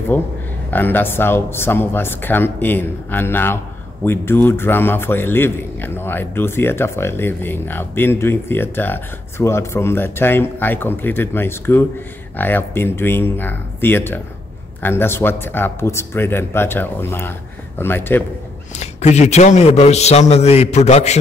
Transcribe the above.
And that's how some of us come in. And now we do drama for a living. You know, I do theater for a living. I've been doing theater throughout from the time I completed my school. I have been doing theater. And that's what puts bread and butter on my table. Could you tell me about some of the productions?